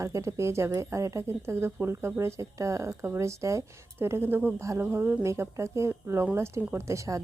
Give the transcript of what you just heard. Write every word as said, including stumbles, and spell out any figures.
মার্কেটে পেয়ে যাবে। আর এটা কিন্তু একদম ফুল কাভারেজ একটা কাভারেজ দেয়। তো এটা কিন্তু খুব ভালোভাবে মেকআপটাকে লং লাস্টিং করতে সাহায্য।